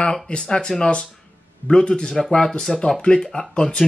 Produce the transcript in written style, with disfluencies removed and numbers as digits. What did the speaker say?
Now it's asking us Bluetooth is required to set up. Click continue.